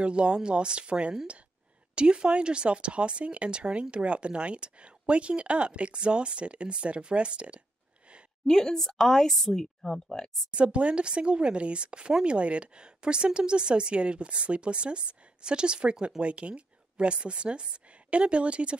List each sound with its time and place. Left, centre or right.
0.0 s speech: right
8.5 s speech: centre
10.5 s speech: right